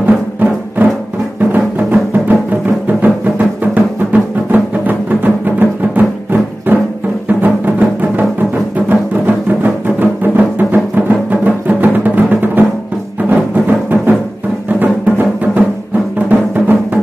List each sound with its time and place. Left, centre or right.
0.0 s music: right